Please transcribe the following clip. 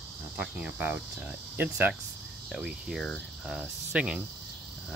Talking about insects that we hear singing.